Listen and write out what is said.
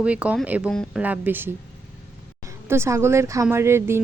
খুবই কম এবং লাভ বেশি। তো ছাগলের খামারের দিন।